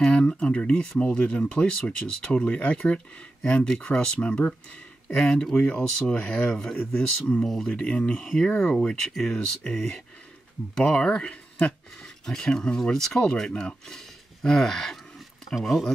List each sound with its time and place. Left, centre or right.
0.0 s speech: centre
5.0 s speech: left
5.3 s speech: centre
7.4 s speech: centre
7.7 s speech: centre
13.2 s speech: centre
13.8 s a sound: centre